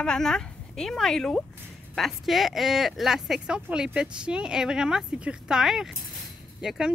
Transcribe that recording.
Havana et Milo parce que la section pour les petits chiens est vraiment sécuritaire. Il y a comme